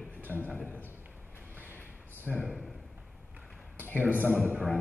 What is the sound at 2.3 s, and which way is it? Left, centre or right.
Speech, centre.